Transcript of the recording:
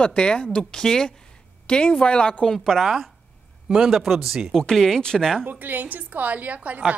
Até do que quem vai lá comprar manda produzir. O cliente, né? O cliente escolhe a qualidade.